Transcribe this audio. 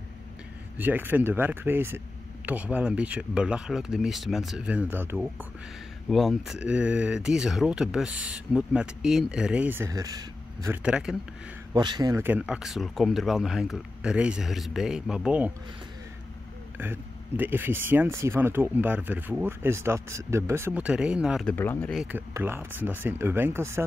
Dus ja, ik vind de werkwijze toch wel een beetje belachelijk. De meeste mensen vinden dat ook. Want deze grote bus moet met één reiziger vertrekken. Waarschijnlijk in Axel komen er wel nog enkele reizigers bij. Maar bon, de efficiëntie van het openbaar vervoer is dat de bussen moeten rijden naar de belangrijke plaatsen. Dat zijn winkelcentra.